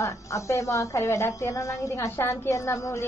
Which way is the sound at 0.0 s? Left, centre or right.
Left.